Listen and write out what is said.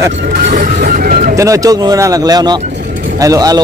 ຈັກໜ້ອຍຈົກມື້ນັ້ນແລ້ວກໍແລ້ວເນາະ. ອາໂລ ອາໂລ.